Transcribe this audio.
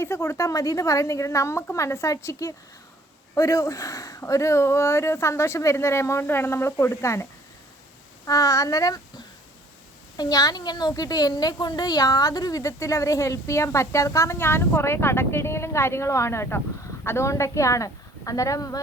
പൈസ കൊടുത്താൽ മതി എന്ന് പറയുന്നെങ്കിലും നമുക്ക് മനസാക്ഷിക്ക് ഒരു ഒരു ഒരു സന്തോഷം വരുന്നൊരു എമൗണ്ട് വേണം നമ്മൾ കൊടുക്കാൻ. അന്നേരം ഞാനിങ്ങനെ നോക്കിയിട്ട് എന്നെക്കൊണ്ട് യാതൊരു വിധത്തിൽ അവരെ ഹെൽപ്പ് ചെയ്യാൻ പറ്റാതെ, കാരണം ഞാനും കുറേ കടക്കെണിയിലും കാര്യങ്ങളുമാണ് കേട്ടോ, അതുകൊണ്ടൊക്കെയാണ്. അന്നേരം.